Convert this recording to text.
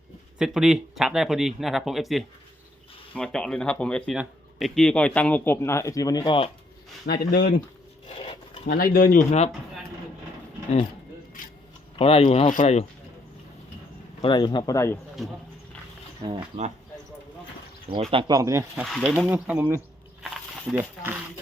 เสร็จพอดีฉาบได้พอดีนะครับผม FC มาเจาะเลยนะครับผม FC นะเอกกี้ก็ตั้งโมกบนะ FC วันนี้ก็น่าจะเดิน งานได้เดินอยู่นะครับ นี่ พอได้อยู่นะครับพอได้อยู่ พอได้อยู่ครับพอได้อยู่ มา ผมตั้งกล้องตัวนี้เดี๋ยวมุมนึงครับมุมนึง เดี๋ยว